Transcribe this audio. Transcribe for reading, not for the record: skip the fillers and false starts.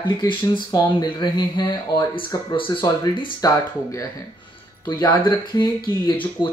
Applications form मिल रहे हैं और इसका process already start हो गया है। तो याद रखें कि ये जो